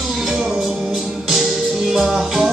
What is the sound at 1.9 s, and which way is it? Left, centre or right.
Music, centre.